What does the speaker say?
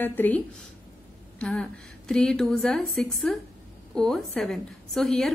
3, 3 2s are 6, 0 7. So here